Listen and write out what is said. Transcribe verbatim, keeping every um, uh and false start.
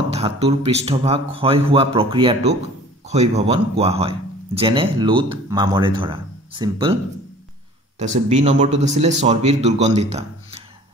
ধাতুৰ পৃষ্ঠভাগ ক্ষয় হোৱা প্ৰক্ৰিয়াটোক ক্ষয়ীভৱন কোৱা হয়, যেনে লোত মামৰে ধৰা। চিম্পল। তাৰপিছত বি নম্বৰটোত আছিলে চৰ্বিৰ দুৰ্গন্ধিতা।